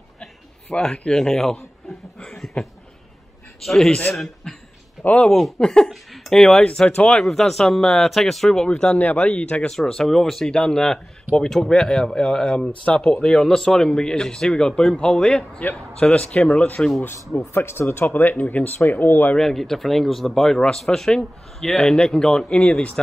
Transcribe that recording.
Fucking hell. Jeez. Oh, well. Anyway, so Ty, we've done some, take us through what we've done now, buddy. You take us through it. So we've obviously done what we talked about, our starport there on this side, and we, as you can see, we've got a boom pole there. Yep. So this camera literally will fix to the top of that, and we can swing it all the way around and get different angles of the boat or us fishing. Yeah. And that can go on any of these.